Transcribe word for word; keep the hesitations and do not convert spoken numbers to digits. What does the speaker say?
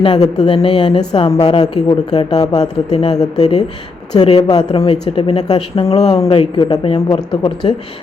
അതിനകത്ത് തന്നെ ഞാൻ സാമ്പാറാക്കി കൊടുക്കുക കേട്ടോ. ആ പാത്രത്തിനകത്തൊരു ചെറിയ പാത്രം വെച്ചിട്ട് പിന്നെ കഷ്ണങ്ങളും അവൻ കഴിക്കും കേട്ടോ. അപ്പോൾ ഞാൻ പുറത്ത് കുറച്ച്.